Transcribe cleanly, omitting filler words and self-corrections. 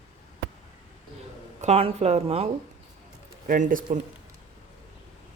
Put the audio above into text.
Cornflour மாவு 2 spoon.